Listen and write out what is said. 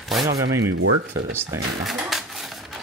Why y'all gotta make me work for this thing?